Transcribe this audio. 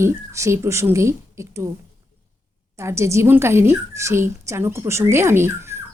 সেই প্রসঙ্গেই একটু তার যে জীবন কাহিনী, সেই চাণক্য প্রসঙ্গে আমি।